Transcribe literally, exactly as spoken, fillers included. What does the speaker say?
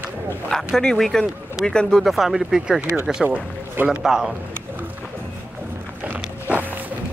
Actually, we can we can do the family picture here kasi walang tao.